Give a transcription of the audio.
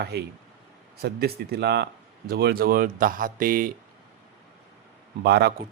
आहे. सद्यस्थितीला जवळजवळ 10 ते 12 कोटी.